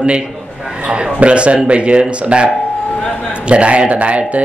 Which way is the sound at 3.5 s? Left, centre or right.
Right.